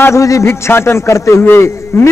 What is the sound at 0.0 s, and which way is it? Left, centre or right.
A man's voice, left.